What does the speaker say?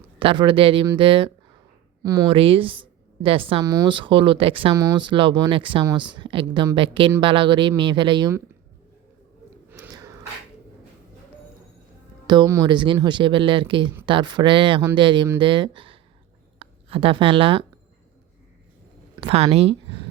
তারফরে দিয়ে দিয়ুম দে মরিচ 1.5 চামচ, হলুদ 1 চামচ, লবণ 1 চামচ, একদম বেক্কিন ভালা গরি মিয়াই ফেলাইয়ুম। তো মরিচগিন হসিয়াইবাল্লাই আর কি। তারফরে এহন দিয়ে দিয়ুম দে আধা ফেলা ফানি।